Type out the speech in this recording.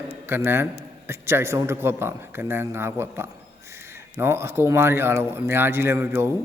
ဂဏန်းအကြိုက်ဆုံးတစ်ခွက်ပါမယ်။ဂဏန်း၅ခွက်ပါနော်။အကုန်မတွေအားလုံးအများကြီးလည်းမပြောဘူး။